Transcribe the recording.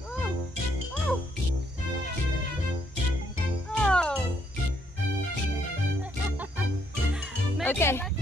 Oh. Oh. Okay.